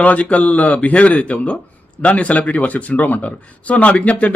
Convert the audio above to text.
Psychological behaviour ఏదైతే ఉందో దాన్ని celebrity worship syndrome అంటారు. సో నా విజ్ఞప్తి.